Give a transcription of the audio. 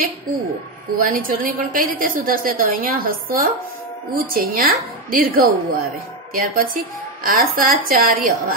કૂવો. કૂવાની જોડણી પણ કઈ રીતે સુધરશે? તો અહીંયા હસ્વ ઉ છે, અહીંયા દીર્ઘ ઉ આવે. ત્યાર પછી આશાચાર્ય.